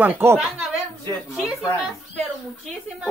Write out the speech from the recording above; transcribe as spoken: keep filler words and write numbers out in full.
Bangkok. Van a ver muchísimas, pero muchísimas.